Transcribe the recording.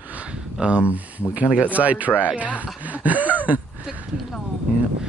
We kind of got sidetracked. Yeah. Took too long. Yeah.